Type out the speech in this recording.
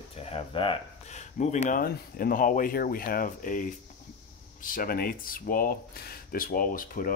to have that. Moving on, in the hallway here we have a 7/8 wall. This wall was put up.